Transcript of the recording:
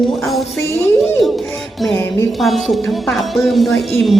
เอาสิ แหมมีความสุขทั้งป่าปลื้มด้วยอิ่ม